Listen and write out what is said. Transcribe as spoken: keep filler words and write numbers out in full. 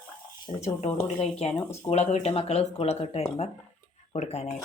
അത് ചൂട്ടോടുകൂടി കഴിക്കാനും സ്കൂളൊക്കെ വിട്ട് മക്കൾ സ്കൂളൊക്കെ വിട്ട് വരുമ്പോൾ കൊടുക്കാനായിട്ട്.